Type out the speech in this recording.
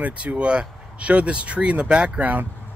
Wanted to show this tree in the background.